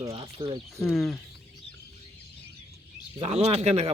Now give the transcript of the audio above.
আসতে যাচ্ছে। জালো আটকে না।